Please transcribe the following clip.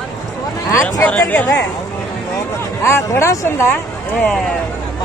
Arch కట్టారు కదా, గొడవస్ ఉందా?